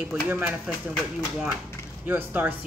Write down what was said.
But you're manifesting what you want. You're a starseed.